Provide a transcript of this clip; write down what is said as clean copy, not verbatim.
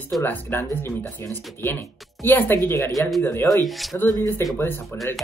Las grandes limitaciones que tiene. Y hasta aquí llegaría el vídeo de hoy. No te olvides de que puedes apoyar el canal.